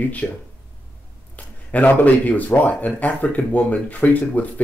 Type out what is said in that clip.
Future. And I believe he was right. An African woman treated with